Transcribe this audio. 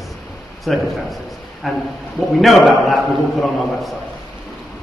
circumstances. And what we know about that, we will put on our website.